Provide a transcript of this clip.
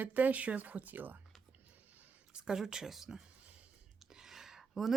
Те, що я б хотіла. Скажу чесно. Вони